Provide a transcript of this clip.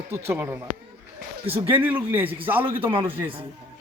তুচ্ছ ঘটনা। কিছু জ্ঞানী লোক নিয়েছি, কিছু আলোকিত মানুষ নিয়েছি।